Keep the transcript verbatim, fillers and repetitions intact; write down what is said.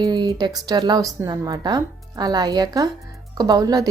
టెక్స్చర్లా వస్తుందన్నమాట. అలా అయ్యాక ఒక బౌల్లో.